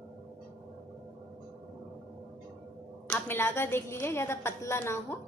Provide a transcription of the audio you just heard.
आप मिलाकर देख लीजिए, ज़्यादा पतला ना हो।